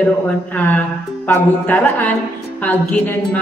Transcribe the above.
Tharoon a pagotaraan a giyanan